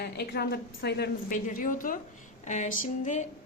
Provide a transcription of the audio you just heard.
Ekranda sayılarımız beliriyordu. Şimdi.